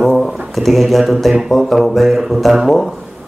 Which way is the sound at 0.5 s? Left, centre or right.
Centre.